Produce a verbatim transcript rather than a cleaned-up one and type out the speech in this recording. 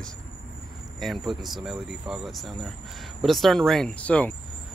And putting some L E D fog lights down there. But it's starting to rain, so.